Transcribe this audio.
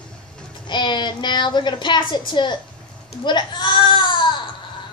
And now they're going to pass it to what?